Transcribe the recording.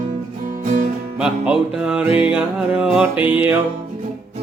မဟုတ်တာတွေကတော့တရုတ်။